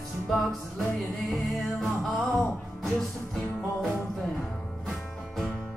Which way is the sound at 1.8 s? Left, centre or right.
Centre.